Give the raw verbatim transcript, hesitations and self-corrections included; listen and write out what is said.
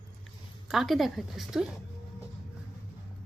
কাকে দেখাচ্ছিস তুই?